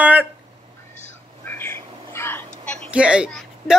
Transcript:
Okay.